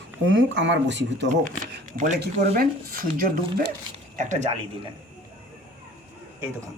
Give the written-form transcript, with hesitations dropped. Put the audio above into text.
অমুক আমার বশীভূত হোক বলে কি করবেন, সূর্য ডুববে একটা জ্বালিয়ে দিলেন। এই দেখুন।